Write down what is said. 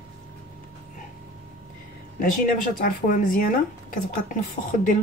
العجينة باش تعرفوها مزيانه كتبقى تنفخ ودير.